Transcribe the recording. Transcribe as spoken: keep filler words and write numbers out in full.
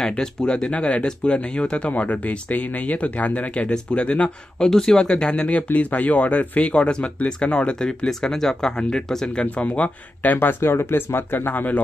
Address पूरा देना। अगर एड्रेस पूरा नहीं होता तो हम ऑर्डर भेजते ही नहीं है, तो ध्यान देना कि एड्रेस पूरा देना। और दूसरी बात का ध्यान देना कि प्लीज़ भाइयों order fake orders मत प्लेस करना। ऑर्डर तभी प्लेस करना जब आपका hundred percent confirm होगा। टाइम पास के ऑर्डर प्लेस मत करना, हमें।